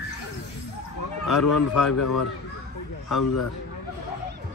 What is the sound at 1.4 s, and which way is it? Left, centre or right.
Speech, left.